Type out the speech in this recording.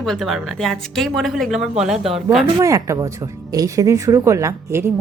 বলতে পারবো না, তাই আজকেই মনে হলো এগুলো আমার বলা দরকার। বর্ণময় একটা বছর এই সেদিন শুরু করলাম, এরই।